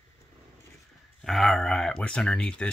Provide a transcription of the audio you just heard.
All right, what's underneath this